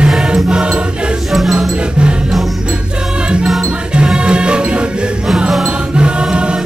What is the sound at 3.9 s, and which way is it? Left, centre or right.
Music, centre.